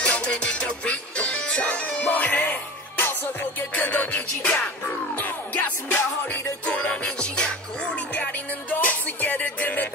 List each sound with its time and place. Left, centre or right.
0.0 s music: centre
6.6 s music: left